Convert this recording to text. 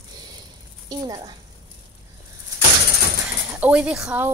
Y nada. Os he dejado.